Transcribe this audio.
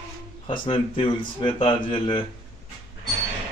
خاصنا نديو للسبيطار ديال.